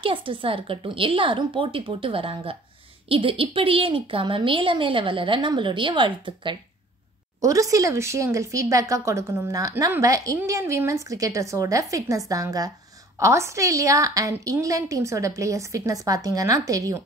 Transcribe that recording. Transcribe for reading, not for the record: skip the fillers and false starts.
கேஸ்டர்ஸாக இருக்கட்டும், எல்லாரும் போட்டி போட்டு வராங்க. இது இப்படியே நிற்காம மேல மேல வளர நம்மளுடைய வாழ்த்துக்கள். ஒரு சில விஷயங்கள் ஃபீட்பேக்காக கொடுக்கணும்னா நம்ம இந்தியன் விமென்ஸ் கிரிக்கெட்டர்ஸோட ஃபிட்னஸ் தாங்க. Australia and England டீம்ஸோட players fitness பார்த்தீங்கன்னா தெரியும்.